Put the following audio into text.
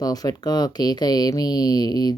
పర్ఫెక్ట్గా కేక్ ఏమీ.